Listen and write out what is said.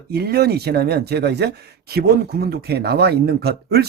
1년이 지나면 제가 이제 기본 구문독해에 나와 있는 것을